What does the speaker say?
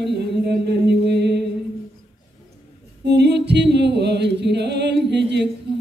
Ndananiwe, umutima wanjye urantegeka.